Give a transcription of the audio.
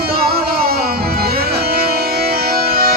દાડા.